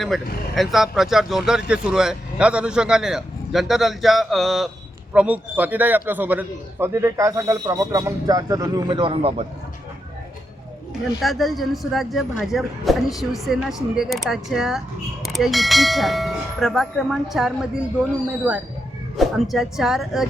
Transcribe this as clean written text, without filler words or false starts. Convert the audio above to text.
यांचा प्रचार जोरदार इथे सुरू आहे. याच अनुषंगाने जनता दलच्या प्रमुख स्वातीताई आपल्यासोबत आहेत. स्वातीताई, काय सांगाल प्रभाग क्रमांक 4च्या दोन्ही उमेदवारांबाबत? जनता दल जनसुराज्य, भाजप आणि शिवसेना शिंदे गटाच्या या युतीच्या प्रभाग क्रमांक 4मधील दोन उमेदवार आमच्या 4 अ.